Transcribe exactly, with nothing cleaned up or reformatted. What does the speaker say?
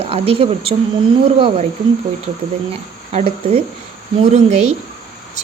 அதிகபட்சம் முந்நூறுரூவா வரைக்கும் போயிட்டுருக்குதுங்க. அடுத்து முருங்கை.